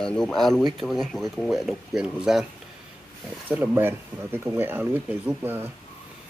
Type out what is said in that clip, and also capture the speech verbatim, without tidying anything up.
Nhôm Aluix các bác nhé, một cái công nghệ độc quyền của Giant. Đấy, rất là bền, và cái công nghệ Aluix này giúp uh,